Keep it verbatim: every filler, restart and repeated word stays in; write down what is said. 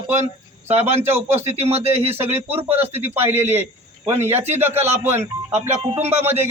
आपण साहेबांच्या उपस्थितीमध्ये ही सगळी पूर परिस्थिती पाहिलेली आहे, पण याची दखल आपण आपल्या कुटुंबामध्ये.